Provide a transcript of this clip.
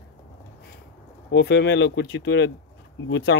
O femelă curcitură guțan.